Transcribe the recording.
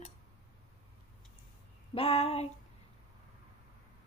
Bye.